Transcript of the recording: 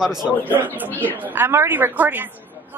I'm already recording.